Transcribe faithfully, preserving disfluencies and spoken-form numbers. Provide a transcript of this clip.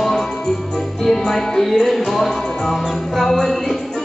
Ich geb dir mein Ehrenwort, braven Frauen nichts.